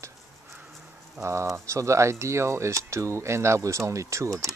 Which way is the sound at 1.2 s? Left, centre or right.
Right.